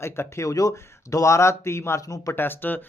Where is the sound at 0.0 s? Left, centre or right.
Left.